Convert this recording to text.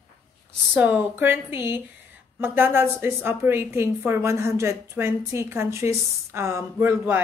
So currently, McDonald's is operating for 120 countries worldwide.